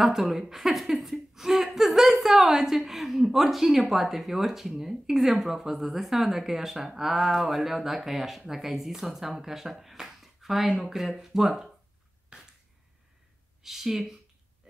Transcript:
Lui. Îți dai seama ce... Oricine poate fi, oricine. Exemplu a fost, îți dai seama dacă e așa. Aoleu, dacă e așa. Dacă ai zis-o, înseamnă că așa. Fai, nu cred. Bun. Și